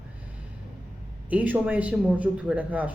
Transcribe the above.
এই সময় এসে মনোযোগ ধরে রাখা।